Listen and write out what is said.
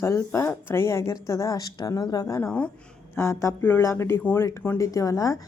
ಸ್ವಲ್ಪ ಫ್ರೈ ಆಗಿರ್ತದೆ. ಅಷ್ಟು ಅನ್ನೋದ್ರಾಗ ನಾವು ತಪ್ಪಲು ಉಳ್ಳಾಗಡ್ಡಿ ಹೋಳು ಇಟ್ಕೊಂಡಿದ್ದೀವಲ್ಲ.